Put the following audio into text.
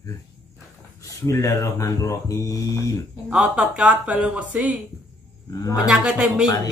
Bismillahirrahmanirrahim. Otot kawat balung wesi. Penyakit.